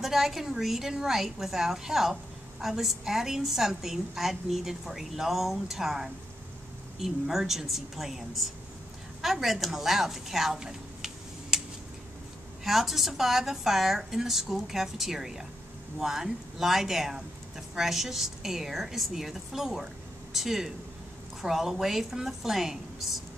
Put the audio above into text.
That I can read and write without help, I was adding something I'd needed for a long time: emergency plans. I read them aloud to Calvin. How to survive a fire in the school cafeteria. 1. Lie down. The freshest air is near the floor. 2. Crawl away from the flames.